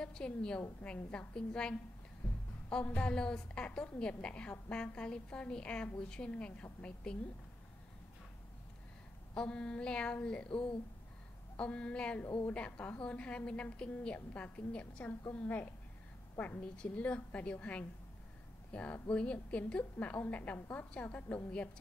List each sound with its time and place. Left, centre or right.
0.0 s a woman's voice: centre
9.3 s a woman's voice: centre